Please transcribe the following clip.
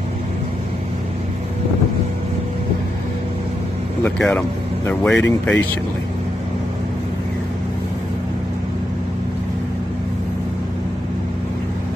Look at them. They're waiting patiently.